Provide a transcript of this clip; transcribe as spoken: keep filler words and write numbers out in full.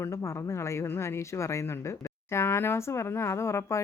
കൊണ്ട് മറന്നു കളയുമെന്ന് അനീഷ് പറയുന്നുണ്ട്. ഷാനവാസ് പറഞ്ഞ അത് ഉറപ്പായി.